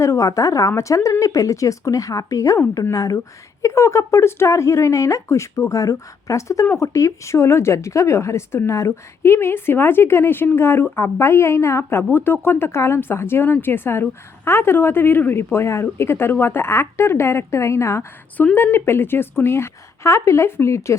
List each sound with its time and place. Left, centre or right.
0.0 s speech: left